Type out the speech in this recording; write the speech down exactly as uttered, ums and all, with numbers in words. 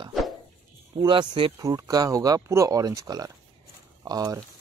पूरा सेप फ्रूट का होगा पूरा ऑरेंज कलर। और।